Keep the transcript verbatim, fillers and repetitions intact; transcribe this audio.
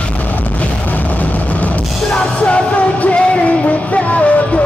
I'm suffocating without you.